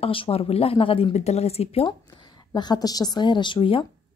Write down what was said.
Hachoir ولا هنا غادي نبدل ال récipient لخاطرش صغيرة شوية.